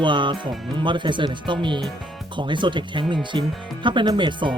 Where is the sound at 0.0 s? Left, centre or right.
Centre.